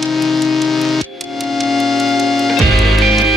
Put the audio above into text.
(no speech)